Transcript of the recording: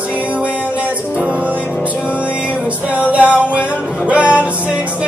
You in, there's a coolie patchouli, you can smell that wind. Round 6.